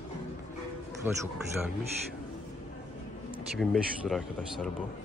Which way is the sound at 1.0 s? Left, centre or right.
Centre.